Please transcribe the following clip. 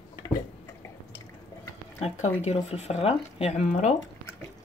هكا ويديروا في الفران يعمروا.